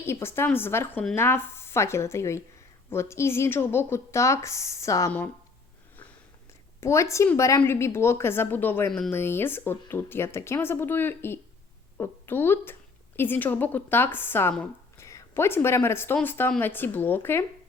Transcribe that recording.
І поставимо зверху на факели. Та йой. От, і з іншого боку так само. Потім беремо любі блоки, забудовуємо низ. От тут я такими забудую, і отут. І з іншого боку так само. Потім беремо redstone, ставимо на ті блоки.